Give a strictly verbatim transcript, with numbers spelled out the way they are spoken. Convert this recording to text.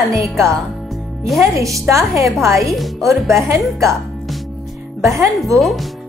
का, यह रिश्ता है भाई और बहन का। बहन वो।